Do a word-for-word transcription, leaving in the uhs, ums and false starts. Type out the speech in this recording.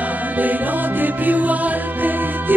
Le note più alte.